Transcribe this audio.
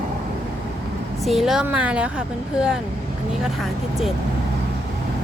สีเริ่มมาแล้วค่ะเพื่อนๆ อันนี้กระถางที่7